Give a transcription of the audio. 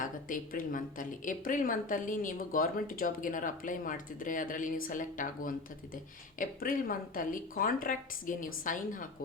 ಆಗುತ್ತೆ April ಮಂತಲ್ಲಿ. April ಮಂತಲ್ಲಿ ನೀವು government ಜಾಬ್ಗೆ ಏನಾರು ಅಪ್ಲೈ ಮಾಡ್ತಿದ್ರೆ ಅದರಲ್ಲಿ ನೀವು ಸೆಲೆಕ್ಟ್ ಆಗುವಂಥದ್ದಿದೆ. ಏಪ್ರಿಲ್ ಮಂತಲ್ಲಿ ಕಾಂಟ್ರಾಕ್ಟ್ಸ್ಗೆ ನೀವು ಸೈನ್ ಹಾಕುವ.